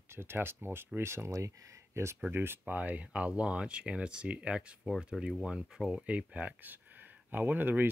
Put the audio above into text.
To test most recently is produced by Launch, and it's the X431 Pro Apex. One of the reasons